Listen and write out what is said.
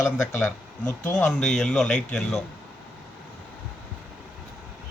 கலந்த கலர், முத்தும் and yellow, light yellow.